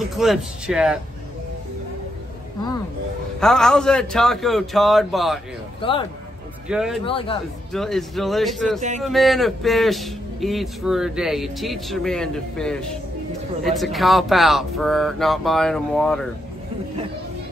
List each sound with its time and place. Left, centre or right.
0.1 s a man's voice: centre
3.3 s a man's voice: centre
5.8 s speech: centre
6.7 s a man's voice: centre
7.1 s a man's voice: centre
7.7 s a man's voice: centre